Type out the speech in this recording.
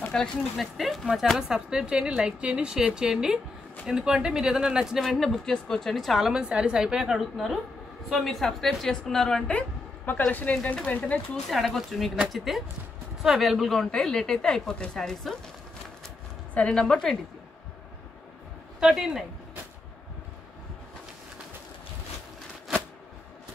మా కలెక్షన్ మీకు నచ్చితే మా ఛానల్ సబ్స్క్రైబ్ చేయండి, లైక్ చేయండి, షేర్ చేయండి. ఎందుకంటే మీరు ఏదైనా నచ్చిన వెంటనే బుక్ చేసుకోవచ్చు అండి. చాలామంది శారీస్ అయిపోయాక అడుగుతున్నారు. సో మీరు సబ్స్క్రైబ్ చేసుకున్నారు అంటే మా కలెక్షన్ ఏంటంటే వెంటనే చూసి అడగొచ్చు మీకు నచ్చితే. సో అవైలబుల్గా ఉంటాయి, లేట్ అయితే అయిపోతాయి శారీస్. Saree number 23, 1390.